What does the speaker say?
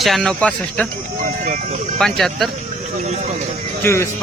96657524.